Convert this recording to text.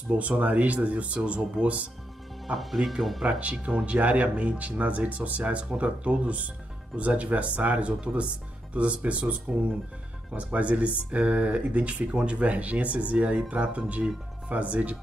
Bolsonaristas e os seus robôs aplicam, praticam diariamente nas redes sociais contra todos os adversários ou todas as pessoas com as quais eles identificam divergências e aí tratam de fazer de